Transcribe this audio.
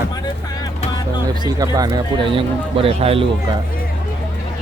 ส่ง FC กลับบ้านนะครับผู้ใดยังบ่ได้ถ่ายรูปก็